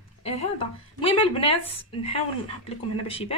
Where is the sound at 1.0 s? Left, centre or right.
Centre.